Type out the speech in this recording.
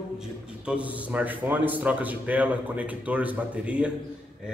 De todos os smartphones, trocas de tela, conectores, bateria.